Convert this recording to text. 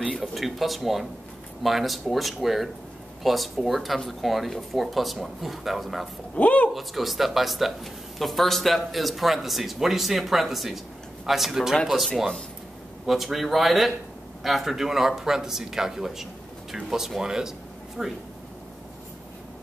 Of 2 plus 1 minus 4 squared plus 4 times the quantity of 4 plus 1. Whew, that was a mouthful. Woo! Let's go step by step. The first step is parentheses. What do you see in parentheses? I see the 2 plus 1. Let's rewrite it after doing our parenthesis calculation. 2 plus 1 is 3.